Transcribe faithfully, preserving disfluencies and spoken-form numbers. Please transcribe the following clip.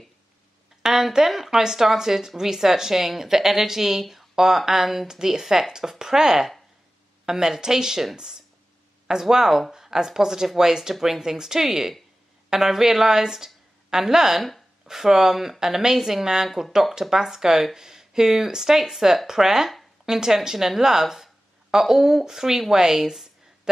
And then I started researching the energy and the effect of prayer and meditations, as well as positive ways to bring things to you. And I realized and learned from an amazing man called Doctor Basco, who states that prayer, intention and love are all three ways.